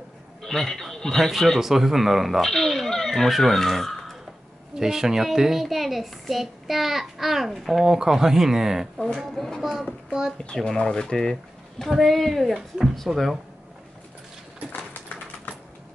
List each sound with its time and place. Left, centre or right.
0.4 s a child's voice: centre
2.4 s speech: centre
4.7 s a child's voice: centre
10.3 s a child's voice: centre